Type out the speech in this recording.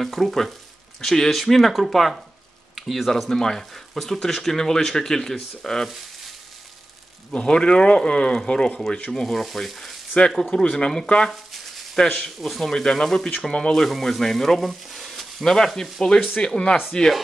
Крупи. Ще є ячмінна крупа, її зараз немає. Ось тут трішки невеличка кількість горохової. Чому горохової? Це кукурудзяна мука. Теж в основному йде на випічку, мамалигу ми з неї не робимо. На верхній поличці у нас є.